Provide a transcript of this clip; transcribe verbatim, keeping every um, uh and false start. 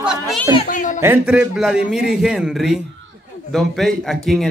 Entre Vladimir y Henry, Don Pey, ¿a quién